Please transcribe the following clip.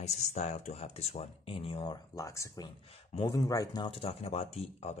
Style to have this one in your lock screen. Moving right now to talking about the other.